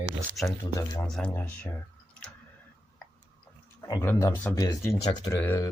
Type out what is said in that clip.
Mojego sprzętu do wiązania się. Oglądam sobie zdjęcia, które